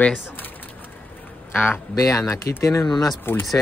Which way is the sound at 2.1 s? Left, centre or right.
Left.